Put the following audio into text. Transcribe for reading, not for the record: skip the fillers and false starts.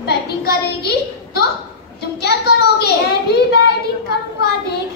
Batting करेगी तो तुम क्या करोगे? मैं भी बैटिंग करूंगा, देख।